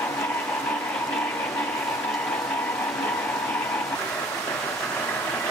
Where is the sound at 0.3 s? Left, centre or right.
Left.